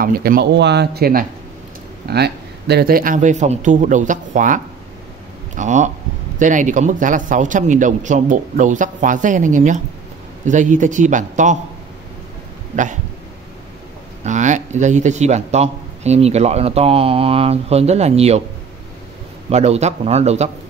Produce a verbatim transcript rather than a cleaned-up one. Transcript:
Những cái mẫu trên này. Đấy, đây là dây a vê phòng thu đầu rắc khóa. Đó, dây này thì có mức giá là sáu trăm nghìn đồng cho bộ đầu rắc khóa gen anh em nhé. Dây Hitachi bản to. Đây. Đấy, dây Hitachi bản to. Anh em nhìn cái lõi nó to hơn rất là nhiều. Và đầu rắc của nó là đầu rắc.